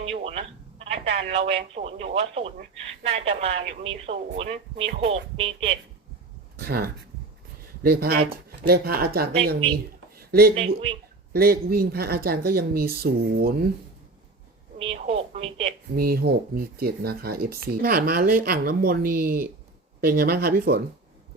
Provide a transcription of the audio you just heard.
อยู่นะอาจารย์ระแวงศูนย์อยู่ว่าศูนย์น่าจะมาอยู่มี0มี6มี7 ค่ะ เลขพระอาจารย์ก็ยังมี เลข เลขวิ่ง เลขวิ่งพระอาจารย์ก็ยังมี0 มี6มี7 มี6มี7นะคะ FC ผ่านมาเลขอ่างน้ำมนต์นี่เป็นไงบ้างคะพี่ฝน?